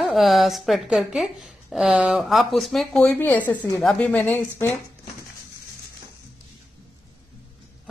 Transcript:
Spread करके आप उसमें कोई भी ऐसे सीड, अभी मैंने इसमें।